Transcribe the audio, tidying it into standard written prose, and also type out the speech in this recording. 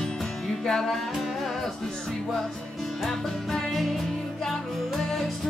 You got eyes to see what's happening. You got legs to